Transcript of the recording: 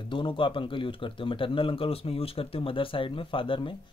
दोनों को आप अंकल यूज करते हो। मैटरनल अंकल उसमें यूज करते हो मदर साइड में, फादर में।